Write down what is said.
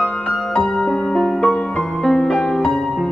(no speech)